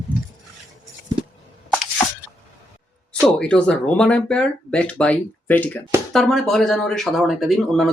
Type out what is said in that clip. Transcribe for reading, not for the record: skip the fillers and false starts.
So it was the Roman Empire backed by Vatican. তার মানে 1 জানুয়ারি সাধারণ একটা দিন, অন্যান্য।